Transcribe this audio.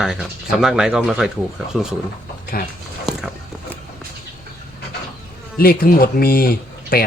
ช่ครับสำนักไหนก็ไม่ค่อยถูกครับ00 ครับ ครับ เลขทั้งหมดมี